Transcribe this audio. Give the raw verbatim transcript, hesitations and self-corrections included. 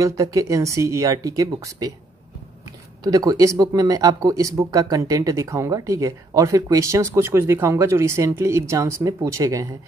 तक के N C E R T के बुक्स पे। तो देखो, इस बुक में मैं आपको इस बुक का कंटेंट दिखाऊंगा, ठीक है, और फिर क्वेश्चंस कुछ कुछ दिखाऊंगा जो रिसेंटली एग्जाम्स में पूछे गए हैं।